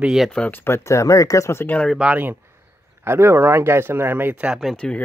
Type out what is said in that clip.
Be it, folks. But Merry Christmas again, everybody. And I do have a Rhinegeist in there I may tap into here.